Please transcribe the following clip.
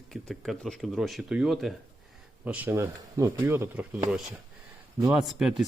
Така трошки дорожче Toyota машина. Ну, Toyota трошки дорожче. 25 тисяч.